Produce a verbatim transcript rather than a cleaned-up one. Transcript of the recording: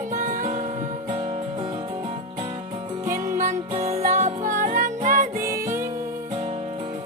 Ken man pela parang nadi.